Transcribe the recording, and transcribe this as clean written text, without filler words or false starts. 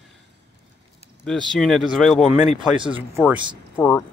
This unit is available in many places for